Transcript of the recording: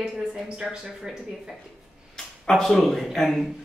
To the same structure for it to be effective. Absolutely. And